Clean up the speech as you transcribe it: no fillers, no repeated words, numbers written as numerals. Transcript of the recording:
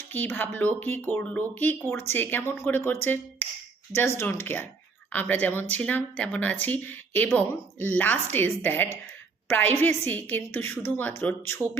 কি ভাবলো, কি করলো, কি করছে, কেমন করে করছে, just don't care. আমরা যেমন ছিলাম তেমন আছি। এবং last is that privacy কিন্তু শুধুমাত্র ছবি।